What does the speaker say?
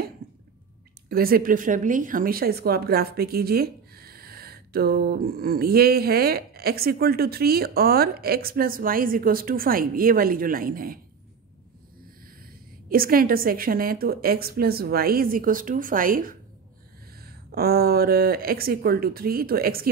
वैसे प्रेफरेबली हमेशा इसको आप ग्राफ पे कीजिए। तो ये है x equal to 3 और x plus y is equals to 5, ये वाली जो लाइन है इसका इंटरसेक्शन है। तो x plus y is equals to 5 और x equal to 3, तो x की